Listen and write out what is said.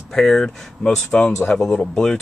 Paired. Most phones will have a little blue.